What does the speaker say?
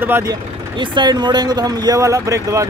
दबा दिया। इस साइड मोड़ेंगे तो हम ये वाला ब्रेक दबा।